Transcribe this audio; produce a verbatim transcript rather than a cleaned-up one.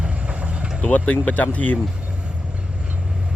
ตัวตึงประจำทีม